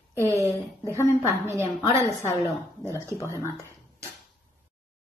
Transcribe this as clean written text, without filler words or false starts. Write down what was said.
Déjame en paz, Miriam. Ahora les hablo de los tipos de mate.